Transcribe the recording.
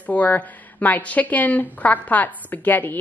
For my chicken crockpot spaghetti.